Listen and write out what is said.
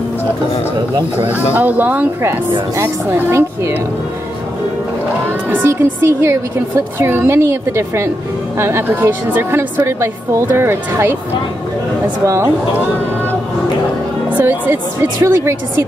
Long press. Oh, long press. Yes. Excellent, thank you. So you can see here we can flip through many of the different applications. They're kind of sorted by folder or type as well. So it's really great to see.